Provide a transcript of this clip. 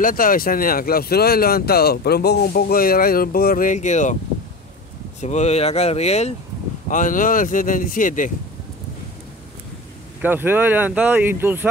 Plata Avellaneda, clausuró el levantado, pero un poco de riel quedó. Se puede ver acá el riel. Abandonó el 77. Clausuró el levantado y Intursá.